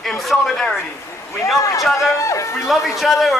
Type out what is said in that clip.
In solidarity. We know each other, we love each other.